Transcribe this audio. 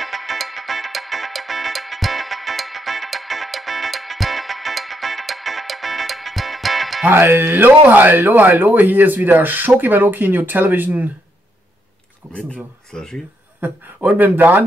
Hallo, hallo, hallo, hier ist wieder Schoki Banoki New Television. Was guckst du so? Slushy. Und mit dem Daniel.